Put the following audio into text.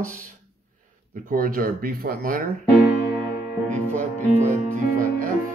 The chords are B flat minor, B flat, B flat, D flat, F.